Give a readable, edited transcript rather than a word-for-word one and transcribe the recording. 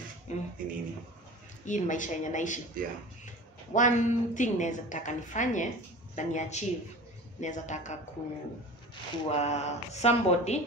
Ni nini? Hii ni maisha yenye naishi. Yeah. One thing naweza taka nifanye na ni achieve, naweza taka kuwa somebody.